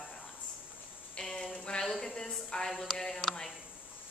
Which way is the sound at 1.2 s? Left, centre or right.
Centre.